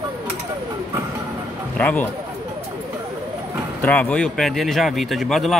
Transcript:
Travou. Travou e o pé dele já vi, tá debaixo do